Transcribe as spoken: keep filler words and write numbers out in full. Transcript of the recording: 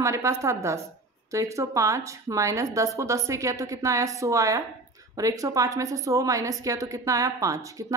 हमारे पास था दस, तो एक सौ पाँच माइनस दस को दस से किया तो कितना आया, सौ आया, और एक सौ पाँच में से सौ माइनस किया तो कितना आया, पाँच। कितना।